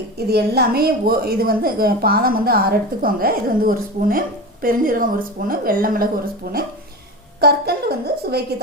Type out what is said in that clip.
இது எல்லாமே இது வந்து பாதாம் வந்து 6 எடுத்துக்கோங்க. இது வந்து ஒரு ஸ்பூனு, பெருஞ்சீரகம் ஒரு ஸ்பூனு, வெள்ளை மிளகு ஒரு ஸ்பூனு, கற்கண்டு வந்து சுவைக்கு.